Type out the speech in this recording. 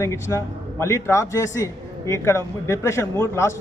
ఇచ్చిన మళ్ళీ ట్రాప్ చేసి ఇక్కడ డిప్రెషన్ లాస్ట్.